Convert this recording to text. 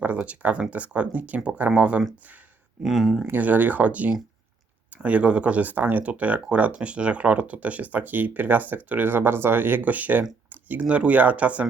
Bardzo ciekawym też składnikiem pokarmowym, jeżeli chodzi o jego wykorzystanie. Tutaj akurat myślę, że chlor to też jest taki pierwiastek, który za bardzo jego się ignoruje, a czasem.